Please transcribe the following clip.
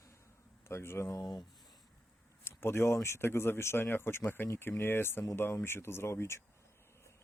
Także no, podjąłem się tego zawieszenia, choć mechanikiem nie jestem, udało mi się to zrobić.